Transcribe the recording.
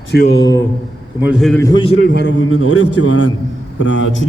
주여, 정말 저희들 현실을 바라보면 어렵지만은 그러나 주님.